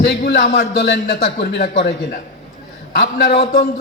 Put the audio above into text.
সেগুলো আমার দলের নেতা কর্মীরা করে কিনা। আপনারা অতন্ত্র।